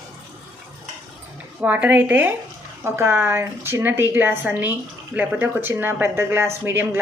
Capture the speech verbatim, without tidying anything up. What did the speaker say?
Water అయితే ఒక చిన్న టీ గ్లాస్ అన్ని, లేకపోతే ఒక చిన్న పెద్ద గ్లాస్, మీడియం.